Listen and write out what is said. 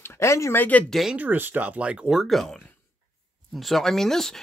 And you may get dangerous stuff like orgone. So, I mean, this